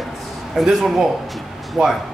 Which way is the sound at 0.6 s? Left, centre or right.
Centre.